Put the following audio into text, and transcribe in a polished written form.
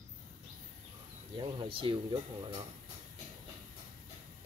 Dán hơi siêu một chút là đó.